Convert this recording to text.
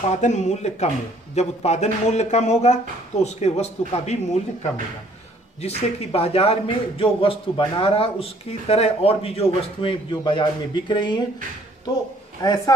उत्पादन मूल्य कम हो। जब उत्पादन मूल्य कम होगा तो उसके वस्तु का भी मूल्य कम होगा, जिससे कि बाजार में जो वस्तु बना रहा उसकी तरह और भी जो वस्तुएं जो बाजार में बिक रही हैं, तो ऐसा।